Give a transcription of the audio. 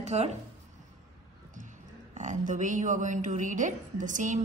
Method, and the way you are going to read it, the same.